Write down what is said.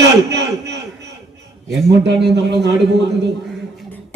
എങ്ങോട്ടാണ് നമ്മുടെ നാട് പോകുന്നത്?